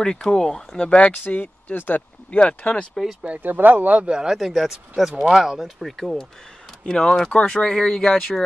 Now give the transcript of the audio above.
Pretty cool. In the back seat, you got a ton of space back there, but I love that. I think that's wild. That's pretty cool. You know, and of course right here you got your